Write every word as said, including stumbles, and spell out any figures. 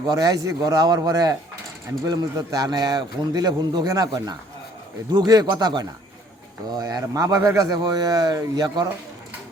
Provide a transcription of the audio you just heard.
ঘরে আইছি, ঘরে আওয়ার পরে আমি কইলাম তো তা না, ফোন দিলে ফোন ঢোকে না, কয় না, এ ঢুকে কথা কয় না। তো এর মা বাপের কাছে ওই, ইয়া করো।